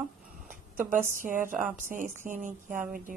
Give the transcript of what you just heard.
तो बस शेयर आपसे इसलिए नहीं किया वीडियो।